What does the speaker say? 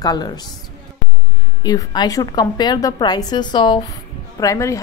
Colors. If I should compare the prices of primary